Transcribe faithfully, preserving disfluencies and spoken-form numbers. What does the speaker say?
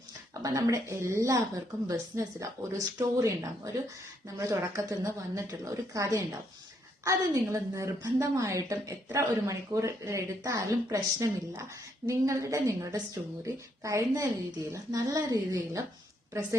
അപ്പം നമ്മുടെ എല്ലാവർക്കും ബിസിനസ്സിൽ ഒരു സ്റ്റോറി ഉണ്ടാവും, ഒരു നമ്മുടെ തുടക്കത്തിൽ നിന്ന് വന്നിട്ടുള്ള ഒരു കഥയുണ്ടാവും. അത് നിങ്ങൾ നിർബന്ധമായിട്ടും എത്ര ഒരു മണിക്കൂർ എടുത്താലും പ്രശ്നമില്ല, നിങ്ങളുടെ നിങ്ങളുടെ സ്റ്റോറി കഴിയുന്ന രീതിയിൽ നല്ല രീതിയിൽ പ്രസന്റ്.